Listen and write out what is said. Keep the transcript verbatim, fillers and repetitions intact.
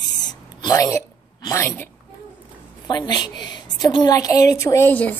Mine it, mine it. Finally, it took me like eighty-two ages.